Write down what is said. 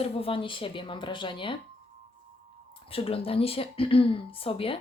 Obserwowanie siebie, mam wrażenie. Przyglądanie się sobie.